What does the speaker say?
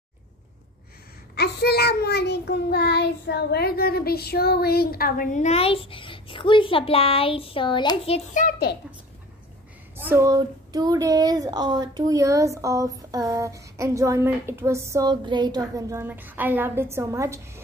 Assalamu alaikum guys. So we're gonna be showing our nice school supplies. So let's get started. So 2 days or 2 years of enjoyment. It was so great of enjoyment. I loved it so much.